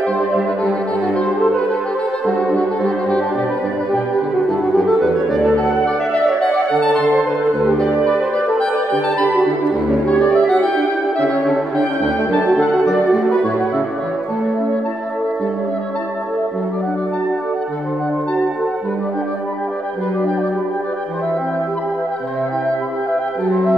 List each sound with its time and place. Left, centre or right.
2.5 s music: centre
4.5 s music: centre
6.4 s music: centre
10.0 s clarinet: centre